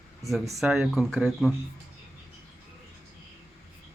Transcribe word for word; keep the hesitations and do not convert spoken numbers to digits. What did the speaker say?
Зависає конкретно.